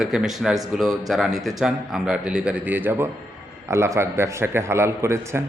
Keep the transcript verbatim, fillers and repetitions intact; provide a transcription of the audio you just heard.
মেশিনারিজগুলো যারা নিতে চান, আমরা ডেলিভারি দিয়ে যাব। আল্লাহ পাক ব্যবসাকে হালাল করেছেন।